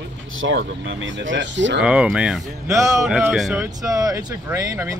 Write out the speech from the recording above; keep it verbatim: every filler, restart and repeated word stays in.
Sorghum. I mean, is that syrup? Oh man. No, no. So it's uh, it's a grain. I mean,